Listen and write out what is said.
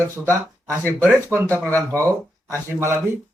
सुद्धा असे बरेच पंतप्रधान व्हावं अशी मला बी.